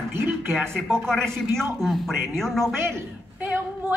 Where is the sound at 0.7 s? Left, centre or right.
Right.